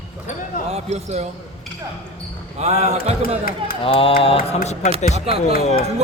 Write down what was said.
아, 비었어요. 아, 깔끔하다. 아, 38대 19.